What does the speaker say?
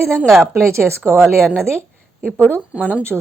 విధంగా అప్లై చేసుకోవాలి అన్నది ఇప్పుడు మనం.